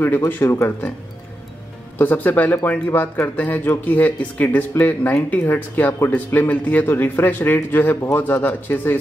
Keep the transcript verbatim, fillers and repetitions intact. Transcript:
Video को शुरू करते हैं। तो सबसे पहले पॉइंट की बात करते हैं जो कि है इसकी डिस्प्ले। नब्बे हर्ट्ज़ की आपको डिस्प्ले मिलती है, तो रिफ्रेश रेट जो है बहुत ज़्यादा अच्छे से।